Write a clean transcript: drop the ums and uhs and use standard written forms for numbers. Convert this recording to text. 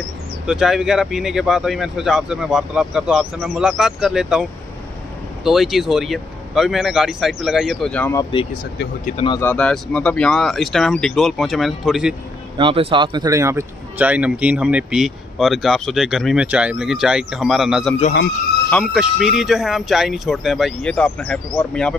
तो चाय वगैरह पीने के बाद अभी मैंने सोचा आपसे मैं वार्तालाप करता हूँ, आपसे मैं मुलाकात कर लेता हूँ, तो वही चीज़ हो रही है। तो अभी मैंने गाड़ी साइड पे लगाई है, तो जाम आप देख ही सकते हो कितना ज़्यादा है। मतलब यहाँ इस टाइम हम डिगडोल पहुँचे, मैंने थोड़ी सी यहाँ पे साथ में थोड़े यहाँ पे चाय नमकीन हमने पी। और आप सोचे गर्मी में चाय, लेकिन चाय का हमारा नज़म जो हम कश्मीरी जो है हम चाय नहीं छोड़ते हैं भाई, ये तो अपना है। और यहाँ पे।